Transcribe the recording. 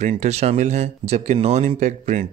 Printer शामिल हैं, जबकि non impact print.